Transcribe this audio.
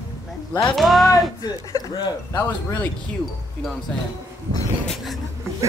Left. What? Bro. That was really cute, if you know what I'm saying.